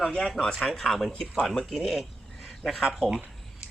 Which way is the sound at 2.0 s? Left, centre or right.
Centre.